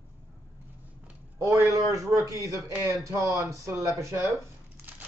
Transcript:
Oilers rookies of Anton Slepyshev.